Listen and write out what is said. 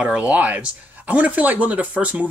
Our lives. I want to feel like one of the first movies.